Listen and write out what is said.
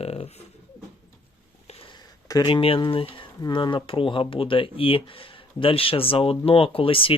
Перемінна напруга буде. І далі заодно, коли світло.